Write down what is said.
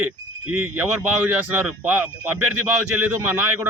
ఈ ఎవరు బాగు చేస్తున్నారు? అభ్యర్థి బాగు చేయలేదు, మా నాయకుడు.